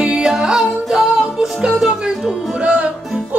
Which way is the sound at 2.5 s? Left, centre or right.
Right.